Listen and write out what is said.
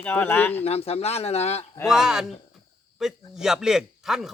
เอาละ น้ำสำราญแล้วล่ะ ว่าอันไปเหยียบเลขท่าน